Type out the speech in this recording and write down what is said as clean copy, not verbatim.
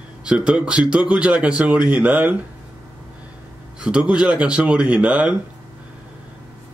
Si tú escuchas la canción original, si tú escuchas la canción original,